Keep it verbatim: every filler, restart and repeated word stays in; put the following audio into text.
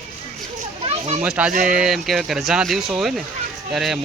Almost આજે એમ કહેવાય કે રજાના દિવસો હોય ને ત્યારે.